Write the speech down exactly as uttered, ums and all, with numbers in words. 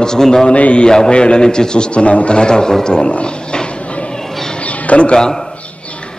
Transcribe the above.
నడుచుకుందామనే ఈ యాభై ఏళ్ల నుంచి చూస్తున్నాను, తహతహ పడుతూ ఉన్నాను. కనుక.